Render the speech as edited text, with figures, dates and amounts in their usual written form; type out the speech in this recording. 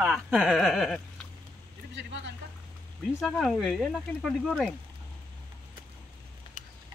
Ini bisa dimakan kan? Bisa kan? Weh, enak ini kalau digoreng.